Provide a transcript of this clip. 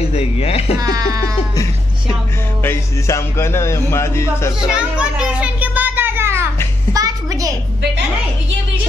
देगी हैं? हाँ। शाम को। भाई शाम को ना माँ जी सरप्राइज। शाम को ट्यूशन के बाद आ जाना 5 बजे। बेटा, ये वीडियो।